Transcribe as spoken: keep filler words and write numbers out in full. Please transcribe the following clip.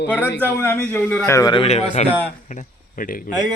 परत जाऊन आम्ही जेवलो रात्री दोन वाजता. व्हिडिओ. आहे.